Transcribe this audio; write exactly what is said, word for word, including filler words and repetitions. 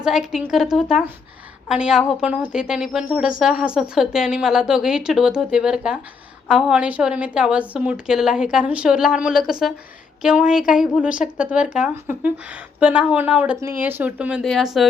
Acting करत होता आणि आहो पण होते, त्यांनी पण थोडंसं हसत होते आणि मला दोघंही चिडवत होते बरं का. आहो आणि शौर्य मी ते आवाज मूट केलेला आहे, कारण शौर्य लहान मुलं कसं केव्हाही काही बोलू शकतात बरं का. पण आहोंना आवडत नाही आहे शूटमध्ये असं.